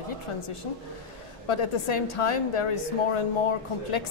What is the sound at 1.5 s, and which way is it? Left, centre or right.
A woman's voice, left.